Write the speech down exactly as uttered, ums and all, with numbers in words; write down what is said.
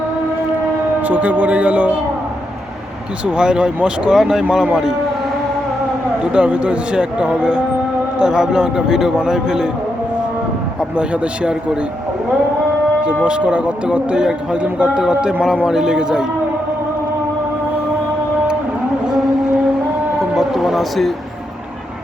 চোখে পড়ে গেল কিছু ভাইয়ের হয় মস্করা নাই মারামারি, দুটার ভিতরে সে একটা হবে। তাই ভাবলাম একটা ভিডিও বানাই ফেলে আপনার সাথে শেয়ার করি যে মস্করা করতে করতেই এক ফাজলাম করতে করতে মারামারি লেগে যায়। এখন বর্তমান আছি।